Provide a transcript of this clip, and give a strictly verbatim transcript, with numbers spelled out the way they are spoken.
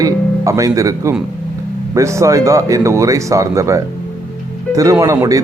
அமைந்திருக்கும் பெத்சாய்தா என்ற ஊரை சார்ந்தவர். திருமணம்.